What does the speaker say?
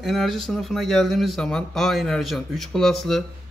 Enerji sınıfına geldiğimiz zaman A Enercan 3 Plus'lı.